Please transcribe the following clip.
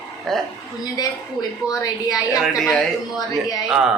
കുഞ്ഞിന്റെ സ്കൂളിൽ പോവാൻ റെഡിയായി. റെഡിയായി. റെഡിയായി. ആ.